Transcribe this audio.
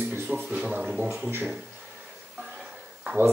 Присутствует, она в любом случае.